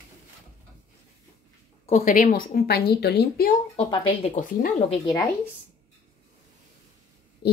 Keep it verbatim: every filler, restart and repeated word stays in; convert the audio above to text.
Cogeremos un pañito limpio o papel de cocina, lo que queráis.